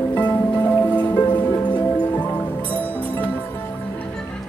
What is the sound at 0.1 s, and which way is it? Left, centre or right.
Music, left.